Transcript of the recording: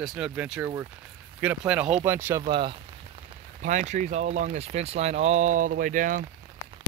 This new adventure, we're gonna plant a whole bunch of pine trees all along this fence line all the way down.